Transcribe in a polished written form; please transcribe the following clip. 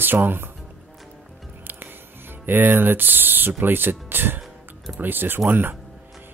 Strong. And let's replace it. Replace this one.